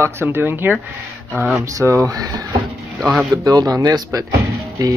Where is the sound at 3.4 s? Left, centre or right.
Right.